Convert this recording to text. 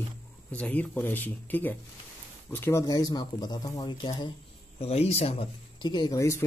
ज़हीर कुरैशी, ठीक है। उसके बाद गाइस मैं आपको बताता हूँ आगे क्या है। रईस अहमद, ठीक है, एक रईस।